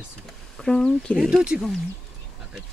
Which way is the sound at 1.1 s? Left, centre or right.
Left.